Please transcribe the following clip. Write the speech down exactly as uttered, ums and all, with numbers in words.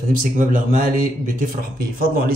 تمسك مبلغ مالي بتفرح بيه، فضلا.